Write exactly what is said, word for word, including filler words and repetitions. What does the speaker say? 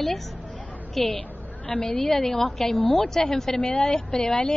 Que a medida, digamos, que hay muchas enfermedades prevalentes,